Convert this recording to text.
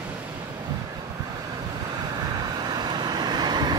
(no speech)